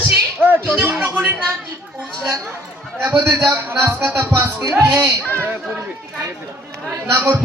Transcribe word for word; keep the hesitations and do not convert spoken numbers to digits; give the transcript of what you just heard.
যদি অন্য করে না পৌঁছলাম। এবদে যাক নাচকাতা পাঁচ। হ্যাঁ। নাগর।